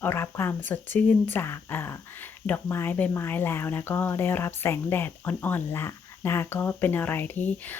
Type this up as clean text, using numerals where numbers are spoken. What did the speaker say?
รับความสดชื่นจาก ดอกไม้ใบไม้แล้วนะก็ได้รับแสงแดดอ่อนๆละนะคะก็เป็นอะไรที่